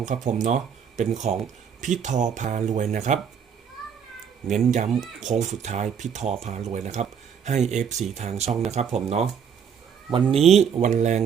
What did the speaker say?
ครับผมเนาะเป็นของพี่ทอพารวยนะครับ เน้นย้ำโค้งสุดท้ายพี่ทอพารวยนะครับ ให้ FC ทางช่องนะครับผมเนาะ วันนี้วันแรง